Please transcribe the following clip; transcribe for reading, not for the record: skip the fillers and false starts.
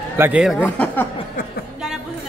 ¿La qué? ¿La qué? Ya la puse.